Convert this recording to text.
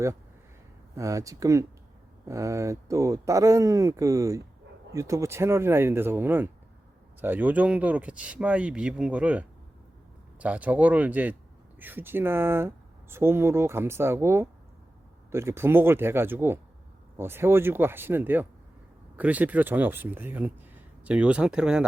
지금 또 다른 그 유튜브 채널이나 이런 데서 보면은, 자, 요 정도 이렇게 치마입 입은 거를, 자, 저거를 이제 휴지나 솜으로 감싸고 또 이렇게 부목을 대 가지고 세워지고 하시는데요. 그러실 필요 전혀 없습니다. 이거는 지금 요 상태로 그냥.